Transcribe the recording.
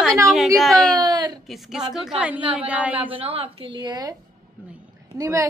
बनाऊंगी पर किस किस को खानी है गाइस? मैं बनाऊं आपके लिए? नहीं, मैं।